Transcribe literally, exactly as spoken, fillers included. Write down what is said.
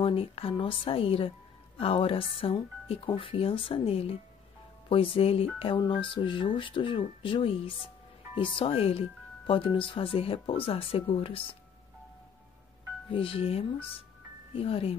A nossa ira, a oração e confiança nele, pois ele é o nosso justo ju- juiz e só ele pode nos fazer repousar seguros. Vigiemos e oremos.